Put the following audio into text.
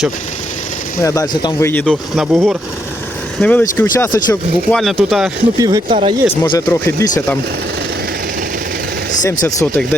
Ну, я далі там виїду на бугор. Невеличкий участочок, буквально тут, ну, пів гектара є, може, трохи більше, там 70 сотих.